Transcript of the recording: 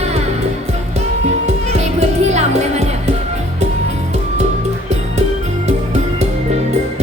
มีพื้นที่ลำไหมคะเนี่ย